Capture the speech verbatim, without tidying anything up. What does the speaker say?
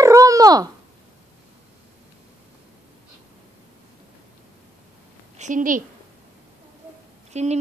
Romo. Cindy. Cindy.